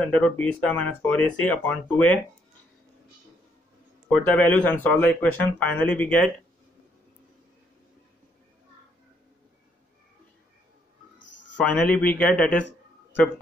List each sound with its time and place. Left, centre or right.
0.0 s speech: centre
4.1 s speech: centre
11.1 s cricket: left
11.5 s speech: centre